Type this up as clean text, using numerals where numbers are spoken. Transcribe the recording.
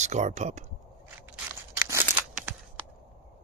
Scarpup.